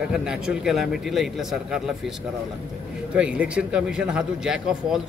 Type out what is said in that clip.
का नॅचरल कॅलॅमिटीला इथल्या सरकारला फेस करावं लागतं. तेव्हा इलेक्शन कमिशन हा जो jack of all.